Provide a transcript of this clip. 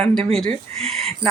మీరు.